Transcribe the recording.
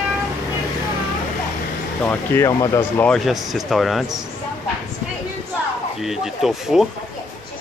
Então aqui é uma das lojas, restaurantes de tofu.